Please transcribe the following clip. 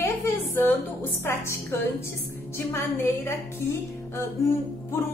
Revezando os praticantes de maneira que por um